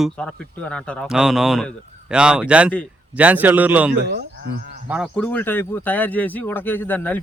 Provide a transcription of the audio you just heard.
సొరపిట్టు అని అంటారు. అవును. లేదు. ఝాన్సీ అల్లూరులో ఉంది. మన కుడుముల టైపు తయారు చేసి ఉడకేసి దాన్ని నలిపి.